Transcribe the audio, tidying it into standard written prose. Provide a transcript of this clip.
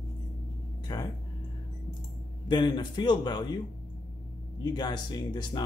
Okay. Then in the field value, you guys seeing this now.